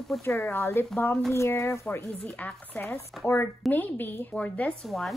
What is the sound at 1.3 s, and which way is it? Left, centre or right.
Speech, left.